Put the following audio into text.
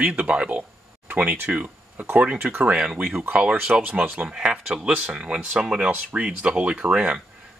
Read the Bible. 22. According to Quran, we who call ourselves Muslim have to listen when someone else reads the Holy Quran.